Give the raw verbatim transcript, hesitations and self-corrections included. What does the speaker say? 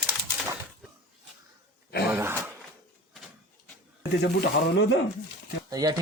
बघा. त्याच्या बूट हरवलं होतं. तर या.